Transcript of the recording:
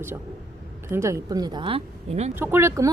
그죠? 굉장히 이쁩니다. 얘는 초콜릿 금은.